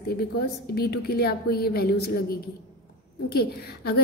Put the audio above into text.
Because B2 के लिए आपको ये वैल्यूज लगेगी। ओके, अगर।